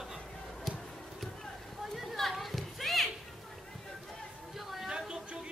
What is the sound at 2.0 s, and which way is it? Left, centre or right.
Children playing, centre.